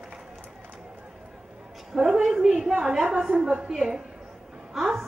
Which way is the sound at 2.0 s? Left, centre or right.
Centre.